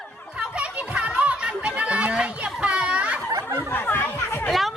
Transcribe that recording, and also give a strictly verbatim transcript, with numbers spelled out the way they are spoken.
เขาแค่กินทาโร่กันเป็นอะไรใครเหยียบขา แล้ว